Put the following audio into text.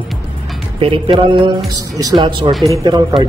Peripheral slots or peripheral card.